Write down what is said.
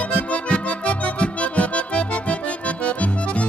(no speech)